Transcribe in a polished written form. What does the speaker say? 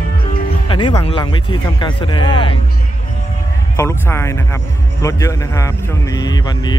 อันนี้หลังเวทีทำการแสดง ของลูกชายนะครับรถเยอะนะครับช่วงนี้วันนี้